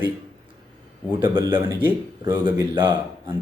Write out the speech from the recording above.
ಊಟ ಬಲ್ಲವನಿಗೆ ರೋಗವಿಲ್ಲ ಅಂತ.